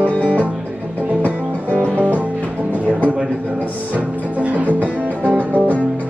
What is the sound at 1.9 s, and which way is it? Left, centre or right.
Music, right.